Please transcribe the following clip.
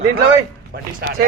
దీంట్లో పోయి.